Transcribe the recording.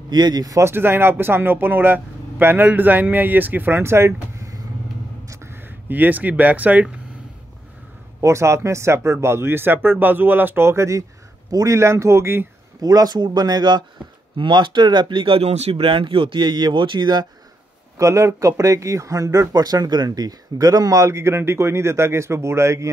ये जी first design आपके सामने ओपन हो रहा है, पैनल डिज़ाइन में है। ये इसकी फ्रंट साइड, ये इसकी बैक साइड और साथ में सेपरेट बाजू। ये सेपरेट बाजू वाला स्टॉक है जी। पूरी लेंथ होगी, पूरा सूट बनेगा। मास्टर रेप्लिका जो सी ब्रांड की होती है ये वो चीज़ है। कलर कपड़े की 100% गारंटी, गर्म माल की गारंटी कोई नहीं देता कि इस पर बूढ़ आएगी।